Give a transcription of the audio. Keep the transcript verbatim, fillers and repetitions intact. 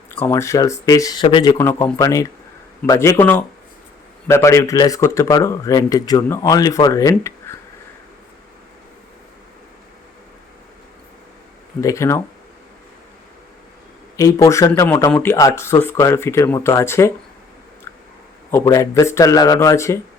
Commercial space হিসাবে যে কোনো কোম্পানির বা যে কোনো ব্যাপারে ইউটিলাইজ করতে পারো রেন্টের জন্য, only for rent. দেখে নাও, এই পোর্শনটা মোটামুটি আটশো স্কোয়ার ফিটের মতো আছে। ওপরে অ্যাডভেস্টার লাগানো আছে।